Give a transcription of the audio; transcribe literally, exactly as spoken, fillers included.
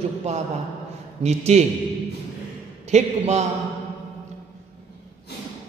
Jukpa ba ngiting thek kuma.